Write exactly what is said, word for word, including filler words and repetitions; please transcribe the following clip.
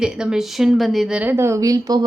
The magician ಬಂದಿದ್ದಾರೆ. The wheel power.